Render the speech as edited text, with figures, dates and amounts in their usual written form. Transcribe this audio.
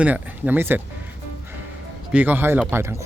เนี่ยยังไม่เสร็จ พี่ก็ให้เราไปทางข